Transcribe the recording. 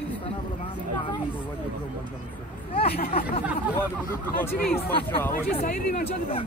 Ci visto? Ci stai rimangiato.